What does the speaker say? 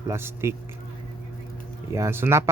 Plastic. Yan. So